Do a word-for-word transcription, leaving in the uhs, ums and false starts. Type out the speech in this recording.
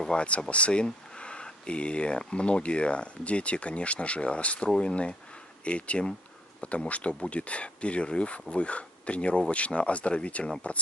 Закрывается бассейн, и многие дети, конечно же, расстроены этим, потому что будет перерыв в их тренировочно-оздоровительном процессе.